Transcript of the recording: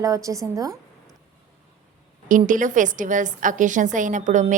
ఎలా వచ్చేసిందో. ఇంటిలో ఫెస్టివల్స్, అకేషన్స్ అయినప్పుడు.